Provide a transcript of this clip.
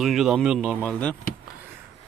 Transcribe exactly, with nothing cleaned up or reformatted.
Önce damlıyordu normalde.